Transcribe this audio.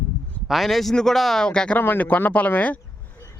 ఆయన వేసింది కూడా ఒక ఎకరం అండి, కొన్న పొలమే.